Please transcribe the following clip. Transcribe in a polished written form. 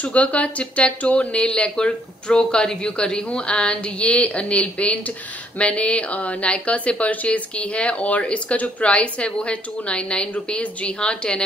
Sugar का tip tech to nail lacquer pro का review कर रही हूँ एंड ये नेल पेंट मैंने नायका से परचेज की है और इसका जो प्राइस है वो है 299 रुपीज़। जी हाँ, 10